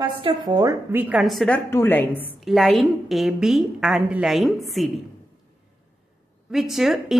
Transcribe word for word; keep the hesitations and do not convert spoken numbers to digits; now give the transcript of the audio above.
First of all, we consider two lines, line A B and line C D, which.